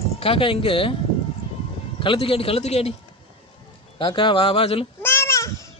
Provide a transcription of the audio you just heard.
காக்கா எங்க? கழுத்துக்கு அடி, கழுத்துக்கு அடி. காக்கா வா வா சொல்லு.